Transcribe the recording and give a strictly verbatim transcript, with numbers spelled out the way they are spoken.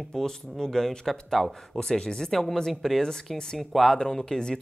Imposto no ganho de capital. Ou seja, existem algumas empresas que se enquadram no quesito.